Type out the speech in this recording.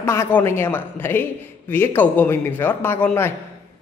Ba con anh em ạ. Đấy, vì cái cầu của mình phải bắt ba con này.